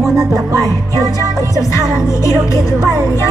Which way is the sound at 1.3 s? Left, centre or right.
Left.